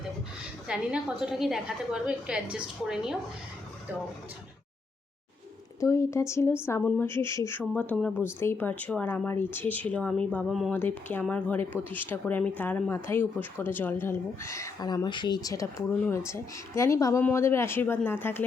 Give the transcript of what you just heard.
দেবো। জানি না কতটা কি দেখাতে পারবো, একটু অ্যাডজাস্ট করে নিও। তো এটা ছিল শ্রাবণ মাসের শেষ সোমবার, তোমরা বুঝতেই পারছো। আর আমার ইচ্ছে ছিল আমি বাবা মহাদেবকে আমার ঘরে প্রতিষ্ঠা করে আমি তার মাথায় উপোস করে জল ঢালবো, আর আমার সেই ইচ্ছাটা পূরণ হয়েছে। জানি বাবা মহাদেবের আশীর্বাদ না থাকলে।